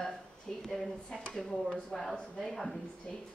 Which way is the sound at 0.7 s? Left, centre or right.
Centre.